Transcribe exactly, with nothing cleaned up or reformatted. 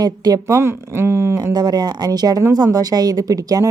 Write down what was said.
എത്തിയപ്പം എന്താ പറയുക, അനീഷേട്ടനും സന്തോഷമായി. ഇത് പിടിക്കാൻ.